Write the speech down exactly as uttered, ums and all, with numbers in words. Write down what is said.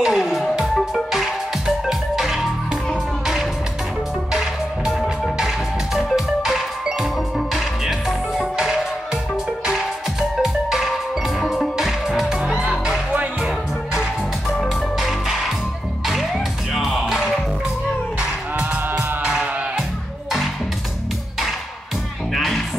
Yes. Yeah. Nice.